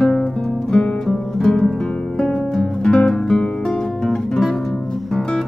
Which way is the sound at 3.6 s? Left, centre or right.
Centre.